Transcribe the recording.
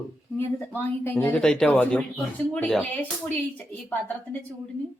ഇനി അത് വാങ്ങിക്കഴിഞ്ഞാൽ ഇനി ഇത് tight ആവും ആദ്യം. കുറച്ചും കൂടി അതെയോ? ലേശം കൂടി ഈ പാത്രത്തിന്റെ ചൂടിന്.